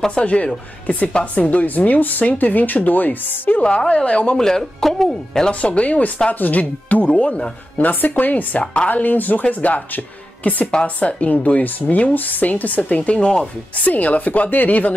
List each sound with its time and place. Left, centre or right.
0.1 s speech: left
3.6 s a woman's voice: left
4.4 s speech: centre
5.5 s speech: left
7.8 s speech: left
13.8 s speech: left